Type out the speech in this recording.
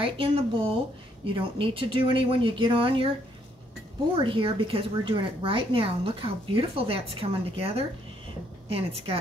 Right in the bowl. You don't need to do any when you get on your board here because we're doing it right now. And look how beautiful that's coming together. And it's got